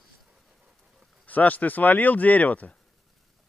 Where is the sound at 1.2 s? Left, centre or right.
Left.